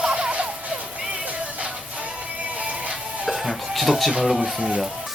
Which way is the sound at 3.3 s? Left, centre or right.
Centre.